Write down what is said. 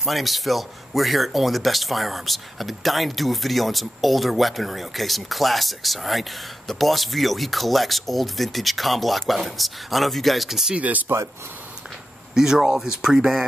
My name's Phil. We're here at Only the Best Firearms. I've been dying to do a video on some older weaponry, okay? Some classics, all right? The boss Vito, he collects old vintage ComBloc weapons. I don't know if you guys can see this, but these are all of his pre-bans.